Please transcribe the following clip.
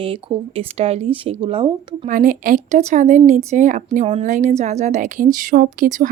খুব স্টাইলিশ এগুলাও। তো মানে একটা ছাদের নিচে আপনি অনলাইনে যা যা দেখেন সব কিছু।